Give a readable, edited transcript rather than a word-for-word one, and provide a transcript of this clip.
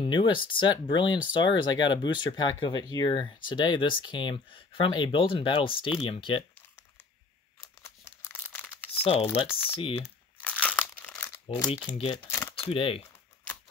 Newest set, Brilliant Stars. I got a booster pack of it here today. This came from a Build and Battle Stadium kit. So let's see what we can get today.